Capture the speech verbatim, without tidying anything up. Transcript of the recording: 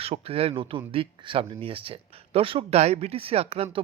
শক্তিশালী নতুন দিক সামনে নিয়ে এসছে। দর্শক, ডায়াবেটিসে আক্রান্ত।